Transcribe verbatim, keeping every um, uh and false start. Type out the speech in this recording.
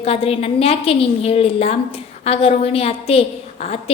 ಬೇಕಾದರೆ ನನ್ಯಾಕೆ ನೀನು ಹೇಳಿಲ್ಲ? ಆಗ ರೋಹಿಣಿ, ಅತ್ತೆ ಅತ್ತೆ.